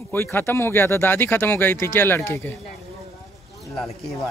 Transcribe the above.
कोई खत्म हो गया था, दादी खत्म हो गई थी क्या लड़के के? लड़की।